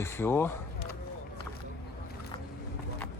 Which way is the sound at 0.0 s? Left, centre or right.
Centre.